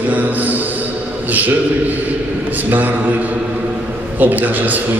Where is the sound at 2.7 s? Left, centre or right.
Right.